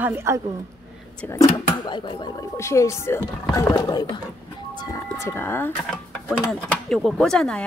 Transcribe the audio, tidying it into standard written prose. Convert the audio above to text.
아이고, 제가 지금 아이고 아이고 아이고 아이고 아이고 실수. 아이고 아이고 아이고. 자, 제가 오늘 요거 꽂아놔야.